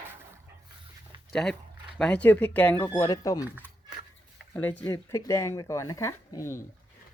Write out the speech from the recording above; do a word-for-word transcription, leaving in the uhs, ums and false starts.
จะให้ไปให้ชื่อพริกแกงก็กลัวได้ต้ม เลยชื่อพริกแดงไปก่อนนะคะ นี่